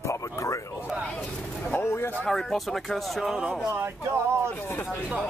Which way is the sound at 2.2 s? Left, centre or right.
Centre.